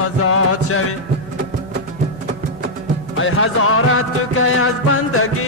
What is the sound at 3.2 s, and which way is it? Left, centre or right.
Music, left.